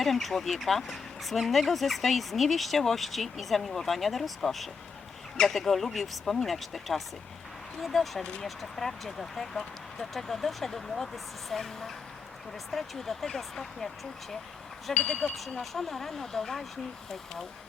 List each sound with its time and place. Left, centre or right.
0.0 s speech: centre